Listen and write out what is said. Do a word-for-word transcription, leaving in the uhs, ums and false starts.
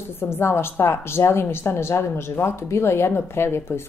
Što sam znala šta želim i šta ne želim u životu, bilo je jedno prelijepo iskustvo.